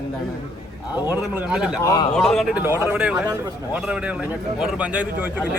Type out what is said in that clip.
Order നമ്മൾ കണ്ടിട്ടില്ല. Order കണ്ടിട്ടില്ല. ഓർഡർ എവിടെയുള്ള? ഓർഡർ എവിടെയുള്ള? ഓർഡർ പഞ്ചായത്ത് ചോദിച്ചു.